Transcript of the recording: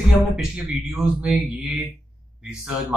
हमने पिछले वीडियोस में ये रिसर्च।